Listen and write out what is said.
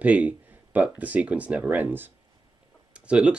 P, but the sequence never ends. So it looks